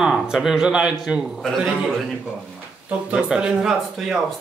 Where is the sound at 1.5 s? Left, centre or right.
Centre.